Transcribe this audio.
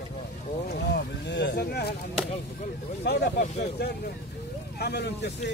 بالله. صادف حملوا كثير.